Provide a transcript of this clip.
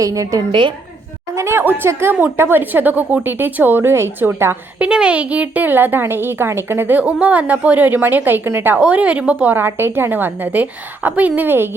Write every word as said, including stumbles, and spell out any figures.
കഴിഞ്ഞിട്ടുണ്ട്. അങ്ങനെ ഉച്ചക്ക് മുട്ട പൊരിച്ചതൊക്കെ കൂട്ടിയിട്ട് ചോറ് കഴിച്ചു കേട്ടാ. പിന്നെ വൈകിട്ടുള്ളതാണ് ഈ കാണിക്കണത്. ഉമ്മ വന്നപ്പോൾ ഒരു ഒരു മണിയൊക്കെ കഴിക്കണ കേട്ടോ. ഓര് വരുമ്പോൾ പൊറാട്ടയായിട്ടാണ് വന്നത്. അപ്പോൾ ഇന്ന് വൈകി.